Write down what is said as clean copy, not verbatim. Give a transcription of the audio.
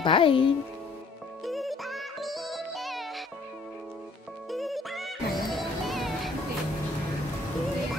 Bye!